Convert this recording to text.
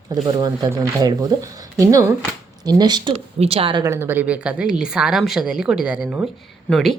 ಅದು ಬರುವಂಥದ್ದು ಅಂತ ಹೇಳ್ಬೋದು. ಇನ್ನು ಇನ್ನಷ್ಟು ವಿಚಾರಗಳನ್ನು ಬರಿಬೇಕಾದರೆ ಇಲ್ಲಿ ಸಾರಾಂಶದಲ್ಲಿ ಕೊಟ್ಟಿದ್ದಾರೆ ನೋಡಿ. ನೋಡಿ.